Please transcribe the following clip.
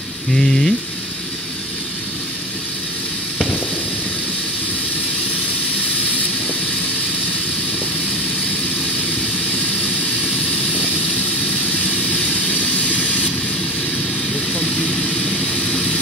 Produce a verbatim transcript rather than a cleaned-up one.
Hm. Jetzt kommt die.